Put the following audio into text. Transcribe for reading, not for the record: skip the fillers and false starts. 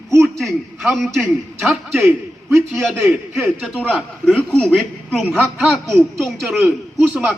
พูดจริงทำจริง ชัดเจน วิทยาเดชเขตจตุรัสหรือคู่วิทย์กลุ่มฮักท่ากูบจงเจริญ ผู้สมัคร